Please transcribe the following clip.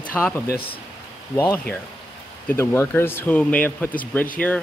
Top of this wall here. Did the workers who may have put this bridge here